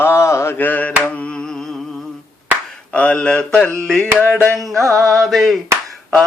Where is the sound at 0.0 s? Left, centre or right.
Left.